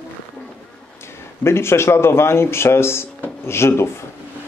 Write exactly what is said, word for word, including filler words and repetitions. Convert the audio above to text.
Byli prześladowani przez Żydów.